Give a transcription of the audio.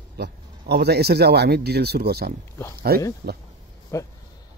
ल अब चाहिँ यसरी चाहिँ अब हामी डिटेल सुरु गर्छौँ हामी है। ल।